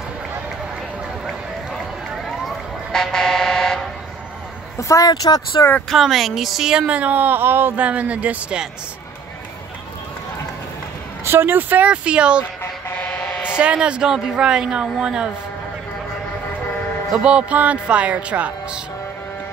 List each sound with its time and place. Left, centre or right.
2.2 s vehicle: centre
4.7 s speech: left
5.9 s a woman's voice: centre
6.9 s speech: right
7.8 s speech: right
11.2 s speech: right
11.8 s speech: centre
12.9 s vehicle: centre
13.6 s speech: centre
17.2 s speech: centre